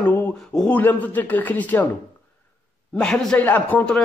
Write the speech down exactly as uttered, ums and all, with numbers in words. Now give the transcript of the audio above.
وغولام ضد كريستيانو. محرز يلعب contre.